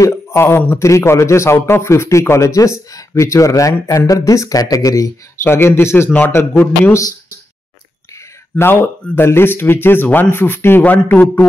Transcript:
3 colleges out of 50 colleges which were ranked under this category. So again, this is not a good news. Now the list which is 151 to